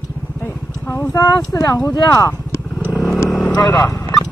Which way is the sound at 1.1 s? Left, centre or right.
Left.